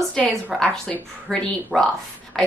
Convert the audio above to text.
Those days were actually pretty rough. I